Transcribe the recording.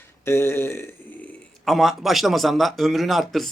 Ama başlamasan da ömrünü arttır.